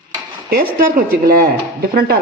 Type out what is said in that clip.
டேஸ்ட்டாக இருக்கும் வச்சுங்களேன், டிஃப்ரெண்ட்டாக.